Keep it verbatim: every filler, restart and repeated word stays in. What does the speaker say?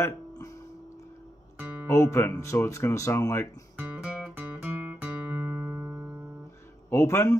Open. So it's gonna sound like open.